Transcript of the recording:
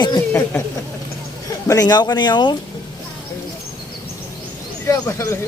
Malingaw ka niya, oh.